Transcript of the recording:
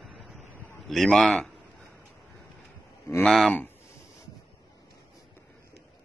5, 6.